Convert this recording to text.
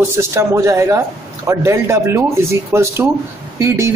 System हो जाएगा और del W is equals to P dV।